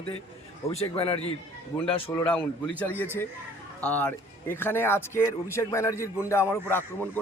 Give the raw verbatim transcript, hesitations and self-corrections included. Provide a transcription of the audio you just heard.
অভিষেক ব্যানার্জির গুন্ডা ষোলো রাউন্ড গুলি চালিয়েছে। আর এখানে আজকের অভিষেক ব্যানার্জির গুন্ডা আমার উপর আক্রমণ।